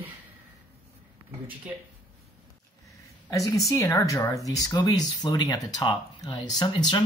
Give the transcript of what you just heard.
Kombucha kit. As you can see in our jar, the SCOBY is floating at the top. In some